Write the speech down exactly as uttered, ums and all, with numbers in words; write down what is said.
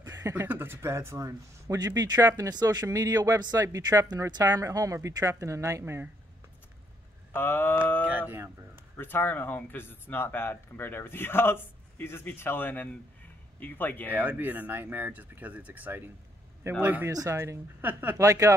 That's a bad sign. Would you be trapped in a social media website, be trapped in a retirement home, or be trapped in a nightmare? Uh, Goddamn, bro. Retirement home, because it's not bad compared to everything else. You just be chilling and you can play games. Yeah, I would be in a nightmare just because it's exciting. It would be exciting. Like uh.